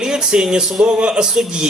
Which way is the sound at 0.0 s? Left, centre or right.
Centre.